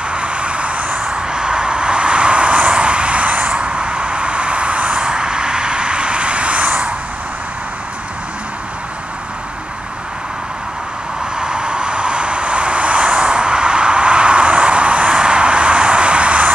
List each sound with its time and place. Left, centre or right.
0.1 s vehicle: right
1.0 s vehicle: right
4.9 s vehicle: right
11.3 s vehicle: right
15.0 s a sound: right